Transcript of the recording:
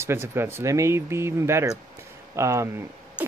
Expensive guns, so they may be even better.